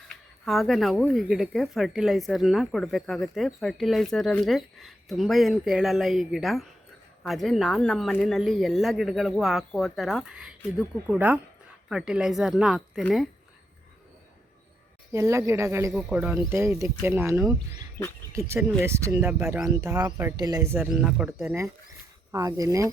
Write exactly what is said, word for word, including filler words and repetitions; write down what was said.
ಆಗ ನಾವು ಈ ಗಿಡಕ್ಕೆ ಫರ್ಟಿಲೈಸರ್ನ ಕೊಡಬೇಕಾಗುತ್ತೆ. ಫರ್ಟಿಲೈಸರ್ ಅಂದರೆ ತುಂಬ ಏನು ಕೇಳಲ್ಲ ಈ ಗಿಡ. ಆದರೆ ನಾನು ನಮ್ಮ ಮನೆಯಲ್ಲಿ ಎಲ್ಲ ಗಿಡಗಳಿಗೂ ಹಾಕೋ ಥರ ಇದಕ್ಕೂ ಕೂಡ ಫರ್ಟಿಲೈಸರ್ನ ಹಾಕ್ತೇನೆ. ಎಲ್ಲ ಗಿಡಗಳಿಗೂ ಕೊಡುವಂತೆ ಇದಕ್ಕೆ ನಾನು ಕಿಚನ್ ವೇಸ್ಟಿಂದ ಬರೋಂತಹ ಫರ್ಟಿಲೈಸರನ್ನ ಕೊಡ್ತೇನೆ. ಹಾಗೆಯೇ.